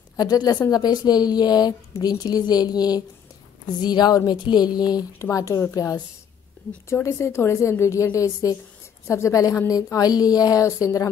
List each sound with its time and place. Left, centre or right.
0.2 s a woman's voice: left
3.8 s a woman's voice: left
5.2 s a woman's voice: left
6.9 s a woman's voice: left